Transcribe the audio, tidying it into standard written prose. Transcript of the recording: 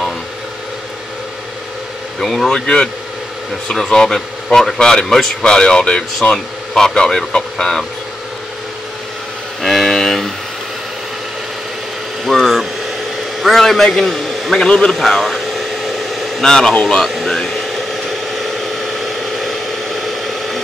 Doing really good. Considering it's all been partly cloudy, mostly cloudy all day. The sun popped out maybe a couple times. And we're barely making a little bit of power. Not a whole lot today.